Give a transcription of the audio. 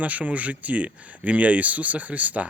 Нашому житті в ім'я Ісуса Христа.